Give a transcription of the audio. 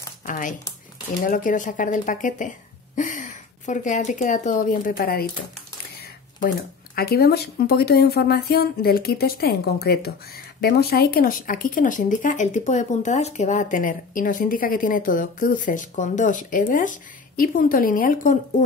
Ahí. Y no lo quiero sacar del paquete porque así queda todo bien preparadito. Bueno, aquí vemos un poquito de información del kit este en concreto. Vemos ahí aquí que nos indica el tipo de puntadas que va a tener y nos indica que tiene todo cruces con 2 hebras y punto lineal con